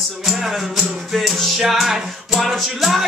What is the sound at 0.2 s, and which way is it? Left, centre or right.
Music, centre.